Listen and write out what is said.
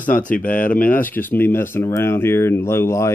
It's not too bad. I mean, that's just me messing around here in low light.